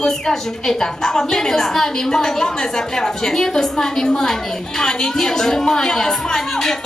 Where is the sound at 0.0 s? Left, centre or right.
Centre.